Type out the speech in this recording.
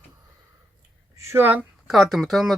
Şu an kartımı tanımladım.